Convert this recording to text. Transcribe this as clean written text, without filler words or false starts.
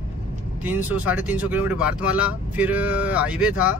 300 350 kilometre Bharatmala, फिर highway था।